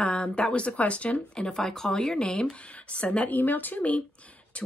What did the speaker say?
That was the question. And if I call your name, send that email to me, to